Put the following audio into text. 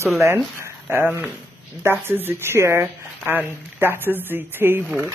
To learn. That is the chair and that is the table.